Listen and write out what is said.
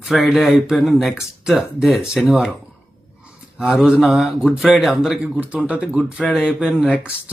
Friday అయిపోయిన next day శనివారం. ఆ రోజున గుడ్ ఫ్రైడే అందరికీ గుర్తుంటుంది. గుడ్ ఫ్రైడే అయిపోయిన నెక్స్ట్.